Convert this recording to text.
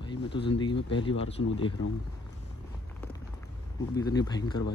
भाई मैं तो ज़िंदगी में पहली बार स्नो देख रहा हूँ, वो भी इतनी भयंकर वाली।